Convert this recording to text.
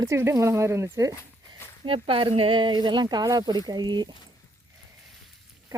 பிடிச்சிக்கிட்டே போன மாதிரி இருந்துச்சு. இங்கே பாருங்கள், இதெல்லாம் காலாப்பொடி காய்.